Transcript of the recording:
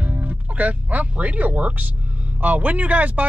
Okay, well, radio works. When you guys buy